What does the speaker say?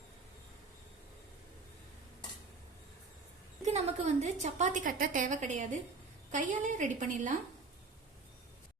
இதுக்கு நமக்கு வந்து சப்பாத்தி கட்ட தேவை கிடையாது, கையாலே ரெடி பண்ணிடலாம்.